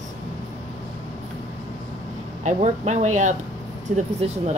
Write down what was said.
I worked my way up to the position that